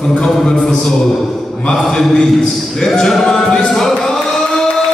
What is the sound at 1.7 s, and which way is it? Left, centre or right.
Speech, centre.